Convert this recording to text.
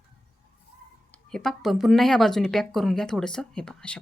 हे पहा, पण पुन्हा ह्या बाजूने पॅक करून घ्या थोडंसं. हे पहा, अशा.